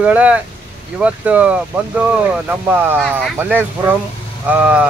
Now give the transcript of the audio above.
ಇವತ್ತು ಬಂದು ನಮ್ಮ ಮಲ್ಲೇಶ್ವರಂ.